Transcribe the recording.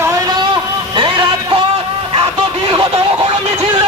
হয় না। এই রাজপথ এত দীর্ঘতম কোনো মিছিল।